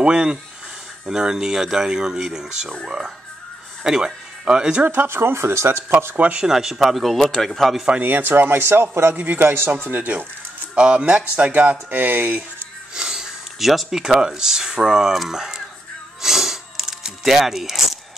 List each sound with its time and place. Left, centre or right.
0.0 s speech: centre
3.8 s speech: centre
4.8 s speech: right
6.1 s speech: right
6.4 s speech: centre
8.0 s speech: right
9.1 s speech: right
10.7 s speech: right
12.9 s speech: centre
16.2 s a sound: centre